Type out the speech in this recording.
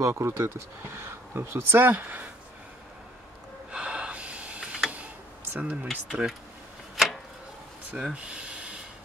Крутитись. Тобто це не майстри. Це.